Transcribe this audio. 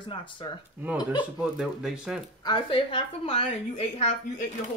Not, sir. No, they're supposed they sent. I saved half of mine, and you ate half. You ate your whole.